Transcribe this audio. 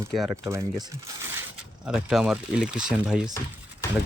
আর একটা লাইন গেছে, আর একটা আমার ইলেকট্রিশিয়ান ভাই আছে।